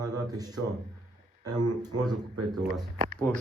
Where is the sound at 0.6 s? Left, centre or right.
Right.